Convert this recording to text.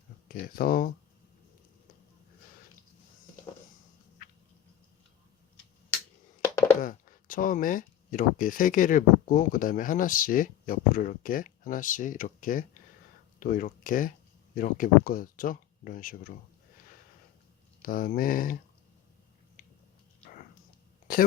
이렇게 해서 그러니까 처음에 이렇게 세 개를 묶고 그 다음에 하나씩 옆으로 이렇게 하나씩 이렇게 또 이렇게 이렇게 묶어졌죠. 이런 식으로. 그 다음에.